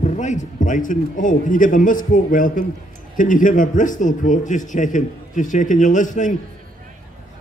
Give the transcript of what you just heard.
Brighton. Oh, can you give a misquote welcome? Can you give a Bristol quote? Just checking you're listening.